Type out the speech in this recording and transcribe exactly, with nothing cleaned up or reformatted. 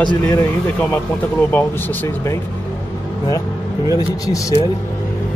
Brasileira ainda, que é uma conta global do C seis Bank, né? Primeiro a gente insere.